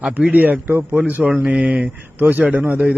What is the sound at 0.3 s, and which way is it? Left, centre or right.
Speech, right.